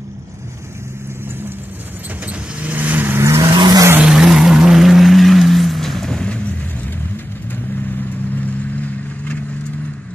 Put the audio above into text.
(no speech)